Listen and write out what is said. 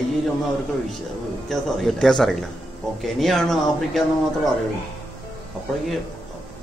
Nigeria ഒന്നും അവർക്ക് വ്യത്യാസം അറിയില്ല. വ്യത്യാസം അറിയില്ല. അപ്പോൾ കെനിയാണ് ആഫ്രിക്ക എന്ന് മാത്രമേ അറിയുള്ളൂ. അപ്പോഴേക്ക്.